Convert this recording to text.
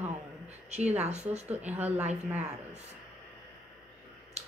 Home. She is our sister and her life matters.